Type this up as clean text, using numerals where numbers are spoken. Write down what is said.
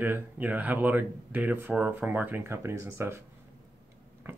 You know, have a lot of data for marketing companies and stuff.